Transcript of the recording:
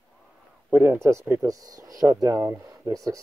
We didn't anticipate this shutdown, this